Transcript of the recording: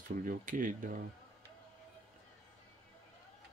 Destul de ok, dar.